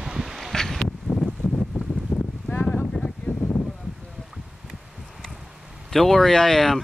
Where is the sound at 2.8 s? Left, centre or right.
Left.